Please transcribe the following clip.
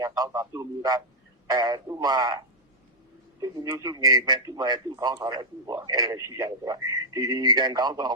ခေါင်းဆောင် သူ့မျိုးသား သူ့မှာ သူ့လူမျိုးစုငယ်မဲ့ သူ့မှာ သူ့ခေါင်းဆောင်တဲ့အတူပေါ့ အဲ့ဒါရှိကြတယ်ဆိုတော့ ဒီနိုင်ငံခေါင်းဆောင်။